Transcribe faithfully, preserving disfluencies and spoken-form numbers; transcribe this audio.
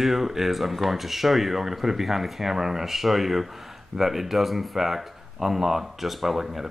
Do is I'm going to show you, I'm going to put it behind the camera and I'm going to show you that it does in fact unlock just by looking at a